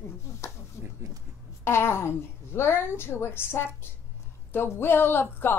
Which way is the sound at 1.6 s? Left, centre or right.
Left.